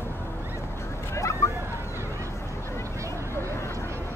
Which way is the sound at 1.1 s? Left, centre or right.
Left.